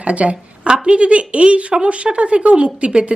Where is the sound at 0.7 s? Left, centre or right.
Right.